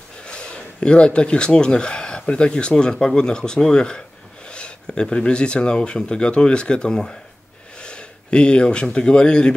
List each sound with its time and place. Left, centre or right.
0.2 s speech: centre